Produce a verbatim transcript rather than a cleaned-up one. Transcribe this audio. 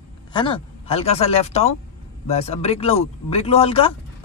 है ना, हल्का सा लेफ्ट आओ, बस। अब ब्रेक लो, ब्रेक लो हल्का।